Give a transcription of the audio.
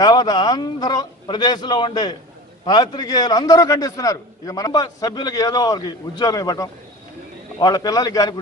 యావత్ ఆంధ్రప్రదేశ్లో ఉండే పాత్రికేయులు అందరూ ఖండిస్తున్నారు. ఇది మన సభ్యులకి ఏదో ఒకరికి ఉద్యోగం ఇవ్వటం, వాళ్ళ పిల్లలకి కానీ.